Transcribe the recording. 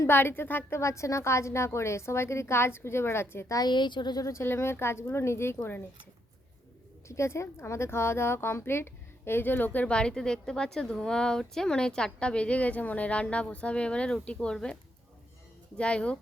বাড়িতে থাকতে পারছে না কাজ না করে, সবাইকে কাজ খুঁজে বেড়াচ্ছে, তাই এই ছোট ছোট ছেলেমেয়ের কাজগুলো নিজেই করে নিচ্ছে। ঠিক আছে, আমাদের খাওয়া দাওয়া কমপ্লিট। এই যে লোকের বাড়িতে দেখতে পাচ্ছ ধোঁয়া উঠছে, মানে 4টা বেজে গেছে মনে হয়, রান্না বসাবে এবারে, রুটি করবে। যাই হোক।